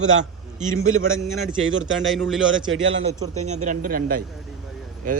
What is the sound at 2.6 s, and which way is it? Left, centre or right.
Speech, right.